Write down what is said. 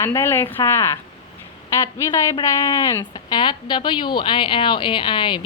านได้เลยค่ะ @wilaibrand @wilai.